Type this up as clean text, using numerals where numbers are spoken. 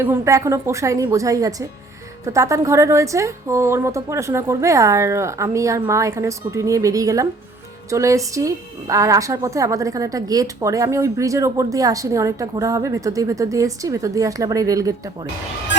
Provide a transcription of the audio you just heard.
ঘুমটা এখনও পোষায়নি, বোঝাই গেছে। তো তাতান ঘরে রয়েছে, ও ওর মতো পড়াশোনা করবে, আর আমি আর মা এখানে স্কুটি নিয়ে বেরিয়ে গেলাম, চলে এসেছি। আর আসার পথে আমাদের এখানে একটা গেট পড়ে, আমি ওই ব্রিজের ওপর দিয়ে আসিনি, অনেকটা ঘোরা হবে, ভেতর দিয়ে ভেতর দিয়ে এসেছি, ভেতর দিয়ে আসলে আবার এই রেল গেটটা পড়ে।